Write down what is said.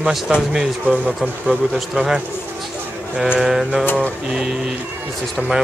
Ma się tam zmienić podobno kąt progu też trochę. No i coś tam mają.